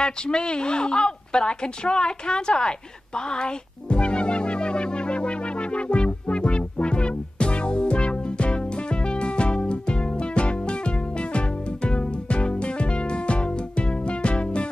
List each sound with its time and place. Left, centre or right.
0.0 s speech: left
3.2 s music: left